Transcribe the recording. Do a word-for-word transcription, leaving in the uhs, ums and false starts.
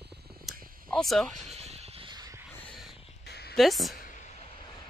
Also, this.